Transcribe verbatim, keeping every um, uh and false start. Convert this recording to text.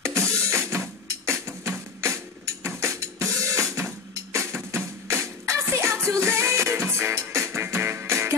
I stay out too late.